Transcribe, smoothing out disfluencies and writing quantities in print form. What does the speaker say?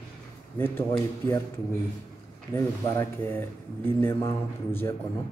Ne tɔgɔ ye Pierre Togo ye. Ne bɛ baara kɛ LINEMA projet kɔnɔ.